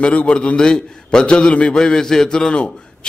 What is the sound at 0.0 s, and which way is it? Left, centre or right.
A man's voice, left.